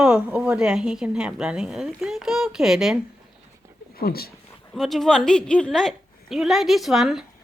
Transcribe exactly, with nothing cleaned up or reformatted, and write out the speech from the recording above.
Oh, over there he can have, darling. Okay, okay then. What? What you want? Did you like you like this one?